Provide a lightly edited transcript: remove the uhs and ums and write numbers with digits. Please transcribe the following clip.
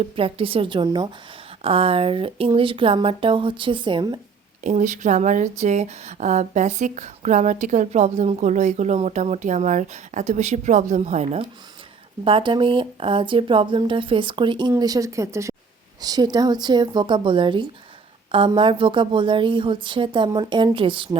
প্র্যাকটিসের জন্য। আর ইংলিশ গ্রামারটাও হচ্ছে সেম। ইংলিশ গ্রামারের যে বেসিক গ্রামাটিক্যাল প্রবলেমগুলো, এগুলো মোটামুটি আমার এত বেশি প্রবলেম হয় না। বাট আমি যে প্রবলেমটা ফেস করি ইংলিশের ক্ষেত্রে, সেটা হচ্ছে ভোকাবুলারি। আমার ভোকাবুলারি হচ্ছে তেমন এনরিচড না।